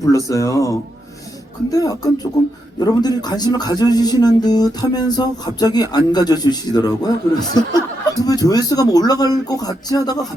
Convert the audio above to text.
불렀어요. 근데 약간 조금 여러분들이 관심을 가져주시는 듯 하면서 갑자기 안 가져주시더라고요. 그래서 유튜브에 조회수가 뭐 올라갈 것 같지 하다가.